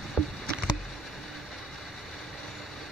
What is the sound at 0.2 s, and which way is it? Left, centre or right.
Rowboat, centre.